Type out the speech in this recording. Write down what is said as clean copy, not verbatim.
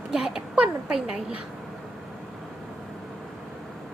ยายแอปเปิลมันไปไหนล่ะ?